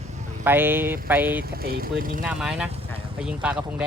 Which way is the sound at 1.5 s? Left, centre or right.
Right.